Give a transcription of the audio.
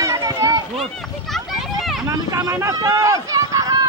Good. Anamika मेहनत कर।